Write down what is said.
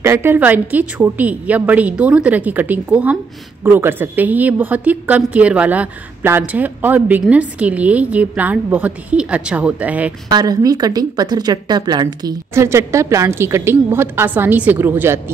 Turtle vine की छोटी या बड़ी दोनों तरह की कटिंग को हम ग्रो कर सकते हैं। ये बहुत ही कम केयर वाला प्लांट है और बिगनर्स के लिए ये प्लांट बहुत ही अच्छा होता है। 12वीं कटिंग पत्थरचट्टा प्लांट की। पत्थरचट्टा प्लांट की कटिंग बहुत आसानी से ग्रो हो जाती।